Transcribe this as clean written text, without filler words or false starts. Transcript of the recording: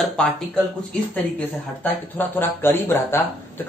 Particle कुछ इस तरीके से हटता कि थोड़ा थोड़ा करीब रहता तो।